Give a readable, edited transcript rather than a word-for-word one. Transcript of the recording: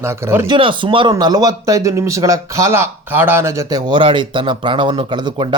ಅರ್ಜುನ ಸುಮಾರು 45 ನಿಮಿಷಗಳ ಕಾಲ ಕಾಡಾನೆ ಜೊತೆ ಹೋರಾಡಿ ತನ್ನ ಪ್ರಾಣವನ್ನು ಕಳೆದುಕೊಂಡ.